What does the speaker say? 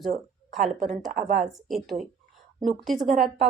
खालपर्यंत आवाज येतोय. नुकतीच घरात.